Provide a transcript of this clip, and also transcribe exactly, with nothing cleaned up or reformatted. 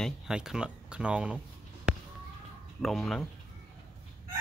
ហើយខ្នងនោះដុំហ្នឹង។